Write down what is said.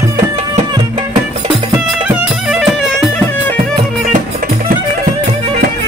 (no speech)